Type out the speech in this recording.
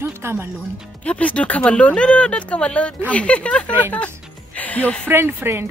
Don't come alone. Yeah, please don't come alone. No, don't come alone. Come with your friend. Your friend.